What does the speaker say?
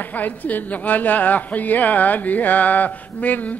على حيالها من.